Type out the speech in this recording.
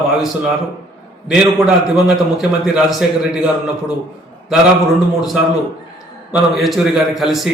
భావిస్తున్నారు. నేను కూడా దివంగత ముఖ్యమంత్రి రాజశేఖర రెడ్డి గారు ఉన్నప్పుడు దాదాపు 2-3 సార్లు మనం ఏచూరి గారిని కలిసి.